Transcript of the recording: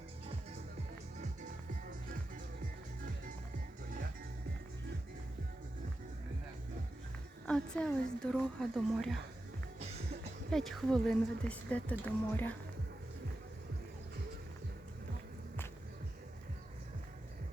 А це ось дорога до моря. 5 хвилин ви десь йдете до моря.